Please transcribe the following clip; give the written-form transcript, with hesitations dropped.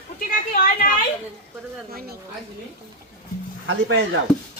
কুটি কাকি হয় নাই? খালি পায়ে যাও।